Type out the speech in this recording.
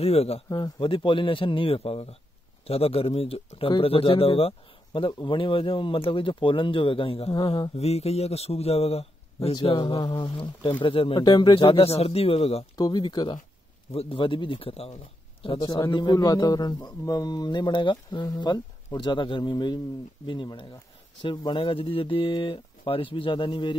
होगा, हाँ। वदी पॉलिनेशन नहीं हो पावेगा। ज्यादा गर्मी, टेम्परेचर ज्यादा होगा, मतलब वणी वजह मतलब कि जो पोलन जो होगा इनका हाँ। वी कही है कि सूख जावेगा, गिर जावेगा। हाँ। टेम्परेचर में टेम्परेचर ज्यादा सर्दी होवेगा तो भी दिक्कत आ, वदी भी दिक्कत आवेगा। ज्यादा सर्दी में अनुकूल वातावरण नहीं बनेगा फल, और ज्यादा गर्मी में भी नहीं बनेगा। सिर्फ बनेगा जदी जदी बारिश भी ज्यादा नहीं।